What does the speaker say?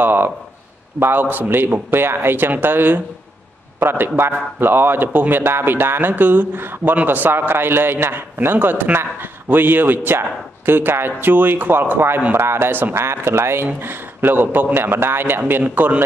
បោកសម្លៀកបំពាក់អីចឹងទៅ ប្រតិបត្តិល្អចំពោះមេដាបិតាហ្នឹង គឺបុណ្យកុសលក្រៃលែងណាស់។ ហ្នឹងក៏ថ្នាក់វិយាវិចៈ គឺការជួយខ្វល់ខ្វាយបម្រើដែលសម្អាតកន្លែងលោកឪពុកអ្នកម្ដាយអ្នកមានគុណ។